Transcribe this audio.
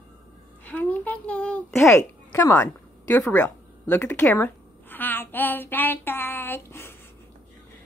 Happy birthday. Hey, come on. Do it for real. Look at the camera. Happy birthday.